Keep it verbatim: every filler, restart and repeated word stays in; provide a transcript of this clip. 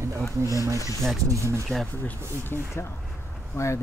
And openly they might be practically human traffickers, but we can't tell. Why are they?